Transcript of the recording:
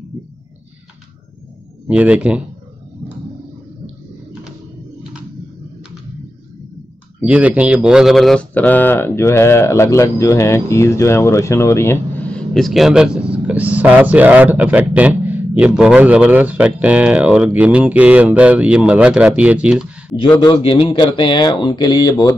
ये देखें, ये बहुत ज़बरदस्त तरह जो है अलग अलग जो हैं कीज़ जो हैं वो रोशन हो रही हैं। इसके अंदर 7 से 8 इफेक्ट हैं। ये बहुत ज़बरदस्त इफेक्ट हैं और गेमिंग के अंदर ये मज़ा कराती है चीज़। जो दोस्त गेमिंग करते हैं उनके लिए ये बहुत।